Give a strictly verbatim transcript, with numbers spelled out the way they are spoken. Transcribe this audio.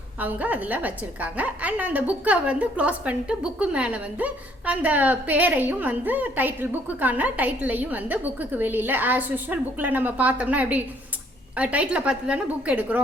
அவங்க அதில் வச்சுருக்காங்க. அண்ட் அந்த புக்கை வந்து க்ளோஸ் பண்ணிட்டு புக்கு மேலே வந்து அந்த பேரையும் வந்து டைட்டில், புக்குக்கான டைட்டிலையும் வந்து புக்குக்கு வெளியில், ஆஸ் யூஷுவல் புக்கில் நம்ம பார்த்தோம்னா எப்படி டைட்டிலை பார்த்து தானே புக் எடுக்கிறோம்.